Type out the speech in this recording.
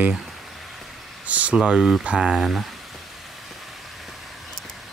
Slow pan.